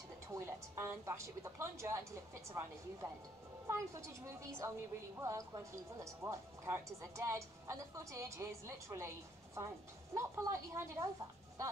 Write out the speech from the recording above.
To the toilet and bash it with a plunger until it fits around a U-bend. Found footage movies only really work when evil has won, characters are dead, and the footage is literally found, not politely handed over.